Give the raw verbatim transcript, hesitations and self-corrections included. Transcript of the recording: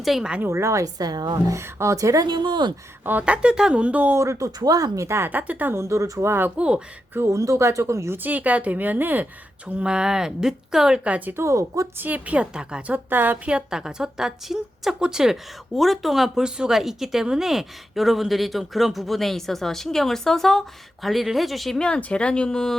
굉장히 많이 올라와 있어요. 어, 제라늄은 어, 따뜻한 온도를 또 좋아합니다. 따뜻한 온도를 좋아하고 그 온도가 조금 유지가 되면은 정말 늦가을까지도 꽃이 피었다가 졌다 피었다가 졌다 진짜 꽃을 오랫동안 볼 수가 있기 때문에 여러분들이 좀 그런 부분에 있어서 신경을 써서 관리를 해주시면 제라늄은